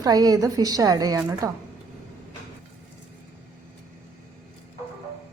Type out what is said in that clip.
Fry ചെയ്ത് fish add ചെയ്യാണ് കേട്ടോ.